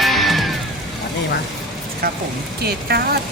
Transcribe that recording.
มานี่มา ครับผม gate card.